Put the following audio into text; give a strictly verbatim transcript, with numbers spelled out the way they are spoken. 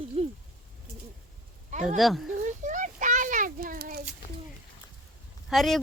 તો જો હરી.